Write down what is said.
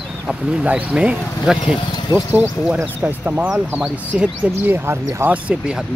अपनी लाइफ में रखें। दोस्तों, ORS का इस्तेमाल हमारी सेहत के लिए हर लिहाज से बेहद।